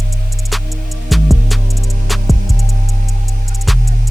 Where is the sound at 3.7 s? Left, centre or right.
Centre.